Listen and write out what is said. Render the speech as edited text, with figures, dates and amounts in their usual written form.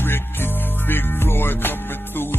Ricky, Big Floyd coming through.